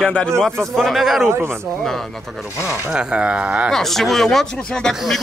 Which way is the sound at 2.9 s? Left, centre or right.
Centre.